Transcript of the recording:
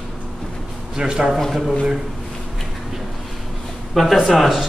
Is there a styrofoam cup over there? Yeah. About that size, just